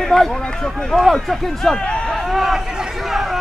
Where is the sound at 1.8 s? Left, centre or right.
Centre.